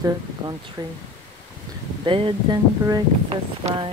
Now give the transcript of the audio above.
The country. Bed and breakfast.